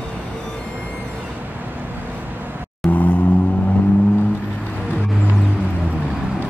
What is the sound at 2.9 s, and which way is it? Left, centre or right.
Vehicle, left.